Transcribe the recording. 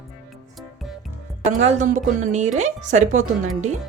బంగాళదుంపకున్న నీరే సరిపోతుందండి.